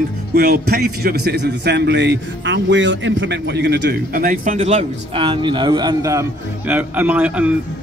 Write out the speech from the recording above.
We'll pay for you to have a citizens' assembly, and we'll implement what you're going to do. And they funded loads, and you know, and.